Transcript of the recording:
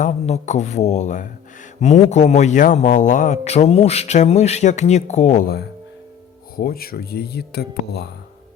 Давно кволе, муко моя мала, чому щемиш, як ніколи? Хочу її тепла.